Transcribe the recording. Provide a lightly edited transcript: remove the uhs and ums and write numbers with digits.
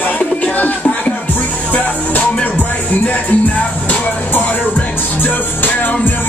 I got brick fat on me right now, and I bought all the rack stuff down in.